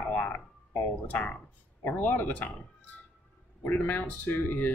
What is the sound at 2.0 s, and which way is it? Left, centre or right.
Speech, left.